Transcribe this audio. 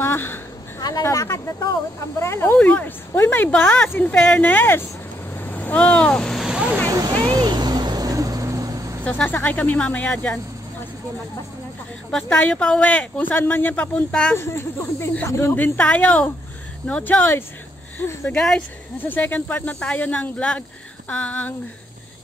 Alay lakad na to with umbrella, of Uy, course. Uy, may bus, in fairness. Oh. Oh, 9K. So sasakay kami mamaya dyan. Oh, sige, magbus na lang tayo. Bus tayo pa uwi. Kung saan man yan papunta. Doon din tayo. Doon din tayo. No choice. So guys, nasa second part na tayo ng vlog. Ang